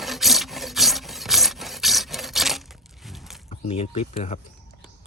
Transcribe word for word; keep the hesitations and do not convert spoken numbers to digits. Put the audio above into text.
เนียนกริบเลยนะครับ